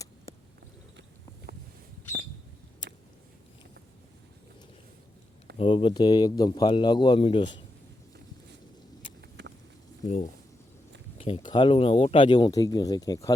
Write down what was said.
હવે બધે એકદમ ફાલ લાગવા માંડ્યો છે. જો ક્યાંય ખાલુના ઓટા જેવું થઈ ગયું છે, ક્યાંય ખાલું.